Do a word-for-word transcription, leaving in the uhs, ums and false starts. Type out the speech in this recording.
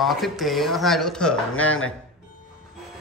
Có thiết kế hai lỗ thở ngang này.